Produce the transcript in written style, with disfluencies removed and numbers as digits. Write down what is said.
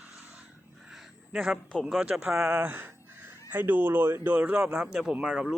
เนี่ยครับผมก็จะพา ให้ดูโดยรอบนะครับเนี่ยผมมากับลูก